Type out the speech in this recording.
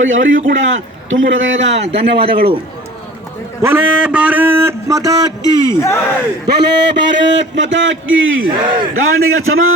ಅವರಿಗೂ ಕೂಡ ತುಂಬ ಹೃದಯದ ಧನ್ಯವಾದಗಳು. बोलो भारत माता की, बोलो भारत माता की. ಗಾಣಿಗ ಸಮಾಜ.